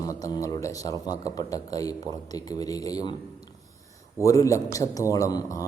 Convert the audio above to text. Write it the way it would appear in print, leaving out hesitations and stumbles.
തങ്ങളുടെ ഷറഫാക്കപ്പെട്ട കൈ പുറത്തേക്ക് വരികയും 1 ലക്ഷത്തോളം.